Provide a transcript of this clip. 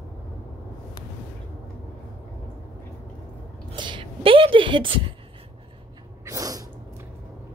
Bandit!